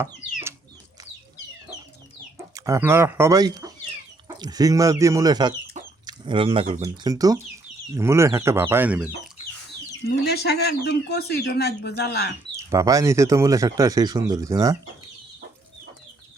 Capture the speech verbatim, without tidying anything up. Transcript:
আপনারা সবাই শিং মাছ দিয়ে মূলের শাক রান্না করবেন, কিন্তু মূলের শাকটা ভাপায় নেবেন। মূলের শাক একদম কচি নাকবো জ্বালা। ভাপায় নিতে তো মূলের শাকটা সেই সুন্দর হয়েছে না?